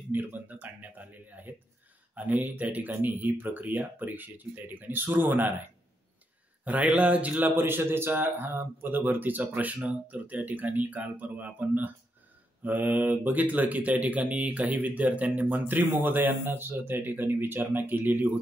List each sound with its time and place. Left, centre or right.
0.1 s speech: right
6.6 s speech: right